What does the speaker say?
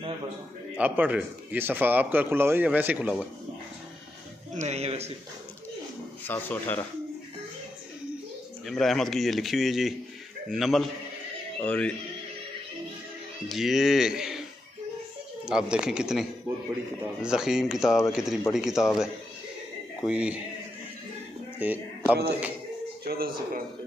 आप पढ़ रहे हो? ये सफ़ा आपका खुला हुआ है या वैसे खुला हुआ है? नहीं, ये वैसे। 718 निमरा अहमद की ये लिखी हुई है जी नमल। और ये आप देखें कितनी बहुत बड़ी किताब, ज़ख़ीम किताब है, कितनी बड़ी किताब है। कोई ये अब देखें 1400।